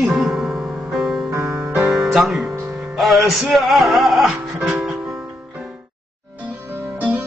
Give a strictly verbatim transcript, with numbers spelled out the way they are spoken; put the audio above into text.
张宇。啊，是啊。